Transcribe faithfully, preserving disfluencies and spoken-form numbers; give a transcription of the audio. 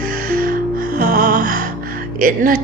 ஆ, என்ன.